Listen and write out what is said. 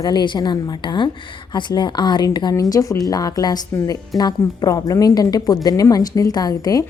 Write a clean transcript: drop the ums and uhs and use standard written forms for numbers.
లేచాను అనమాట. అసలు 6 కాడి నుంచే ఫుల్ ఆకలేస్తుంది. నాకు ప్రాబ్లం ఏంటంటే పొద్దున్నే మంచినీళ్ళు తాగితే.